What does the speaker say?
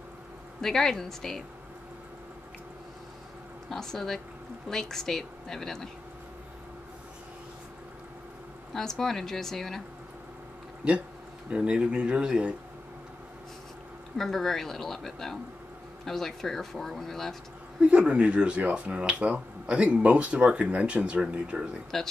The Garden State. Also the Lake State, evidently. I was born in Jersey, you know. Yeah, you're a native New Jerseyite. Remember very little of it, though. I was like 3 or 4 when we left. We go to New Jersey often enough, though. I think most of our conventions are in New Jersey. That's